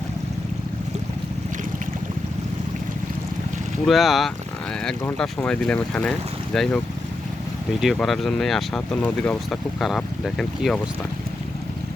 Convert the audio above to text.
পুরা 1 ঘন্টা সময় দিলাম এখানে। যাই হোক, ভিডিও করার জন্যই আসা। তো নদীর অবস্থা খুব খারাপ, দেখেন কি অবস্থা।